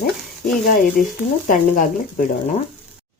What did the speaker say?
ಈಗ ಇದಿಷ್ಟನ್ನು ತಣ್ಣಗಾಗ್ಲಿಕ್ಕೆ ಬಿಡೋಣ.